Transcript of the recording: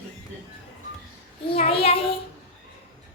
ही आई आहे.